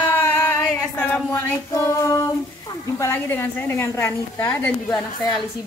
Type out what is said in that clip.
Hai, assalamualaikum. Jumpa lagi dengan saya, dengan Ranita dan juga anak saya Alisi.